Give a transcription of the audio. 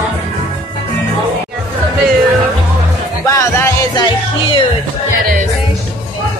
Food. Wow, that is a huge. Yeah, it is.